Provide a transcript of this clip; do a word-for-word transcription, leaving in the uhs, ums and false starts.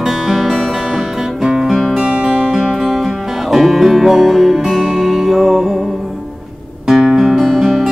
I only wanna be your.